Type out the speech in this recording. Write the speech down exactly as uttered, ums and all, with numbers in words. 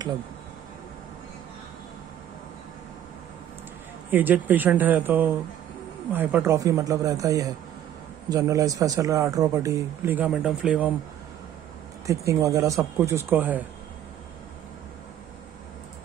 मतलब aged patient है तो हाइपरट्रॉफी मतलब रहता ही है। Generalize facetal arthropathy, ligamentum flavum thickening वगैरह सब कुछ उसको है।